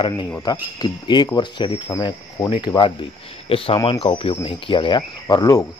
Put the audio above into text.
नहीं होता कि एक वर्ष से अधिक समय होने के बाद भी इस सामान का उपयोग नहीं किया गया और लोग।